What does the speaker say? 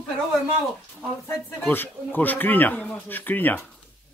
Super, ovo je malo, ali sad se već Ko škrinja, škrinja.